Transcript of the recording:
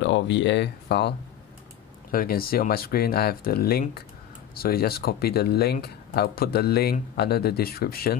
OVA file. So you can see on my screen I have the link. So you just copy the link. I'll put the link under the description.